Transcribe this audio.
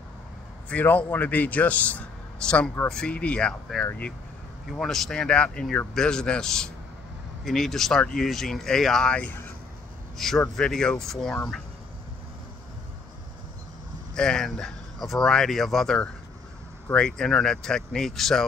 If you don't want to be just some graffiti out there, if you want to stand out in your business, you need to start using AI, short video form, and a variety of other great internet techniques. So